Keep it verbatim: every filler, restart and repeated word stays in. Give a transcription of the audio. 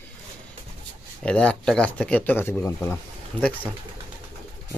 এটা একটা গাছ থেকে এত গাছে বেগুন পেলাম, দেখছেন?